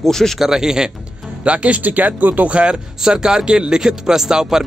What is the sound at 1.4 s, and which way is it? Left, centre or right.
Speech, right.